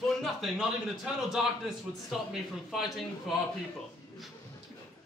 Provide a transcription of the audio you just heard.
For nothing, not even eternal darkness, would stop me from fighting for our people.